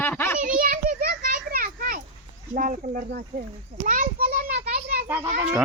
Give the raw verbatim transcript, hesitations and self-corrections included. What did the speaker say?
લાલ કલરના છે. લાલ કલરના કાતરા.